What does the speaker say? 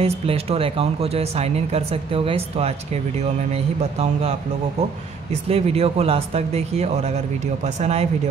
इस play store account को जो है साइन इन कर सकते हो गाइस। तो आज के वीडियो में मैं ही बताऊंगा आप लोगों को, इसलिए वीडियो को लास्ट तक देखिए और अगर वीडियो पसंद आए वीडियो।